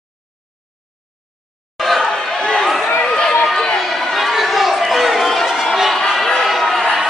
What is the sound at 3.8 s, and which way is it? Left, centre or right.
Chatter, centre.